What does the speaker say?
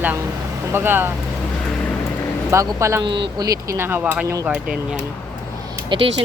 Lang. Kumbaga, bago pa lang ulit hinahawakan yung garden yan. Ito yung